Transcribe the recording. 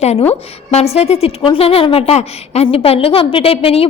మనసులో అయితే తిట్టుకుంటున్నాను అనమాట. అన్ని పనులు కంప్లీట్ అయిపోయినాయి.